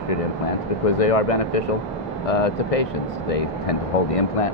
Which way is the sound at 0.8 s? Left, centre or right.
Left.